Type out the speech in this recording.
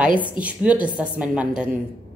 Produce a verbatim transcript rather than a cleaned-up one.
Weiß, ich spüre das, dass mein Mann dann